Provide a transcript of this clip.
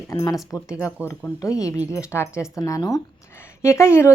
అని మనస్ఫూర్తిగా కోరుకుంటూ ఈ వీడియో స్టార్ట్ చేస్తున్నాను. ఇక ఈరోజు